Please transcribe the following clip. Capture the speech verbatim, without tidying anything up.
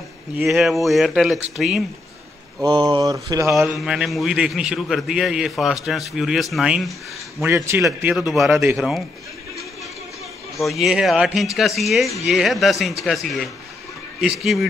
ये है वो एयरटेल एक्सट्रीम और फ़िलहाल मैंने मूवी देखनी शुरू कर दी है। ये fast and furious nine मुझे अच्छी लगती है तो दोबारा देख रहा हूँ। तो ये है आठ इंच का सी ए, ये है दस इंच का सी ए। इसकी।